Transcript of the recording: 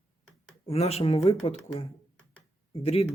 В нашому випадку дріт.